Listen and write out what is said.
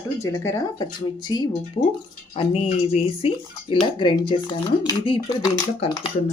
జీలకర్ర, పచ్చిమిర్చి, ఉప్పు అన్నీ వేసి ఇలా గ్రైండ్ చేశాను. ఇది ఇప్పుడు దీంట్లో కలుపుతున్నాను.